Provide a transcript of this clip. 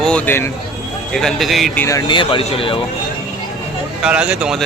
দেন এখান থেকেই ডিনার নিয়ে বাড়ি চলে যাব। তার আগে তোমাদের।